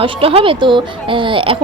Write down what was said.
নষ্ট হবে। তো এখন।